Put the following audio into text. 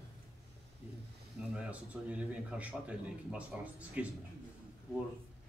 Նույն ասացո երևի այնքան շատ ելնենք, իմ ասած սկիզբն է, որ։